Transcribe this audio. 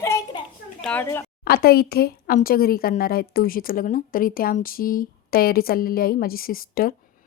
आता इथे आमच्या घरी करणार आहेत तुळशीचं लग्न. तर इथे आमची तयारी चाललेली आहे. माझी सिस्टर.